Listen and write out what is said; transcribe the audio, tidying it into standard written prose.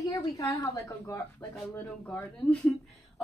Here we kind of have like a little garden.